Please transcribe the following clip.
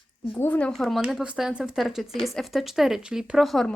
Głównym hormonem powstającym w tarczycy jest FT4, czyli prohormon.